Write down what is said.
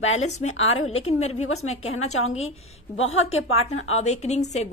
Balance में आ रहे हो। लेकिन मेरे व्यूअर्स, मैं कहना चाहूंगी बहुत के पार्टनर अवेकनिंग से।